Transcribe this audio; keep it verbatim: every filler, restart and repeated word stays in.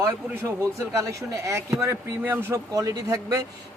জয়পুরি সব হোলসেল কালেকশনে একেবারে প্রিমিয়াম সব কোয়ালিটি থাকবে।